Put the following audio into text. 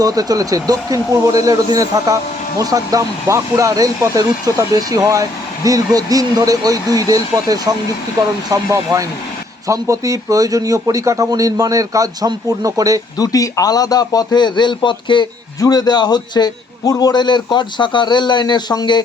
হতে চলেছে। দক্ষিণ পূর্ব রেলের অধীনে থাকা মশাগ্রাম বাঁকুড়া রেলপথের উচ্চতা বেশি হওয়ায় দীর্ঘদিন ধরে ওই দুই রেলপথের সংযুক্তিকরণ সম্ভব হয়নি। সম্প্রতি প্রয়োজনীয় পরিকাঠামো নির্মাণের কাজ সম্পূর্ণ করে দুটি আলাদা পথে রেলপথকে জুড়ে দেওয়া হচ্ছে। পূর্ব রেলের কট শাখা রেল লাইনের সঙ্গে।